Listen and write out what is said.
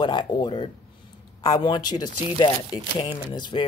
What I ordered. I want you to see that it came in this very